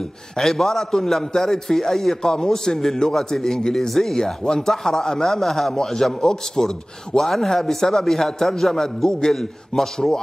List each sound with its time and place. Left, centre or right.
0.4 s a man's voice: centre